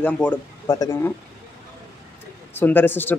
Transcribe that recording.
இதுதான் போர்டு பார்த்துக்கோங்க. சுந்தர சிஸ்டர்.